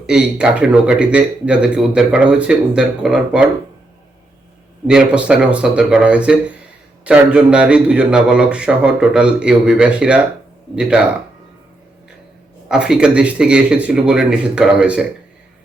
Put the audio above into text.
এই কাঠের নৌকাটিতে যাদেরকে উদ্ধার করা হয়েছে, উদ্ধার করার পর নিরাপদ স্থানে হস্তান্তর করা হয়েছে। 4 জন নারী, 2 জন নাবালক সহ টোটাল এই অভিবাসীরা, যেটা আফ্রিকা দেশ থেকে এসেছিল বলে নিষেধ করা হয়েছে।